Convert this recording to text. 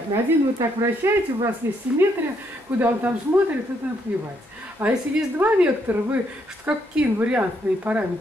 Один вы так вращаете, у вас есть симметрия, куда он там смотрит, это наплевать. А если есть два вектора, вы какие инвариантные параметры?